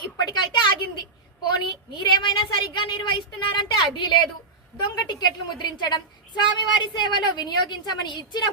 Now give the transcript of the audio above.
ఇప్పటికైతే ఆగింది. పోనీ మీరేమైనా సరిగ్గా నిర్వహిస్తున్నారంటే అది లేదు. దొంగ టికెట్లు ముద్రించడం, స్వామివారి సేవలో వినియోగించమని ఇచ్చిన